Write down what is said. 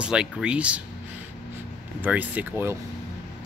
Like grease, very thick oil.